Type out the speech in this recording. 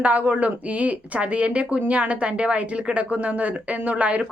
ഉണ്ടാകുള്ളൂ. ഈ ചതിയന്റെ കുഞ്ഞാണ് തന്റെ വയറ്റിൽ കിടക്കുന്നത് എന്നുള്ള ഒരു.